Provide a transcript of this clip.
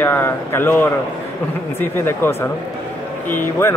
Calor, un sinfín de cosas, ¿no? Y bueno,